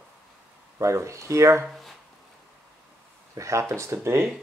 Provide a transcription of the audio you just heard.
Right over here. There happens to be.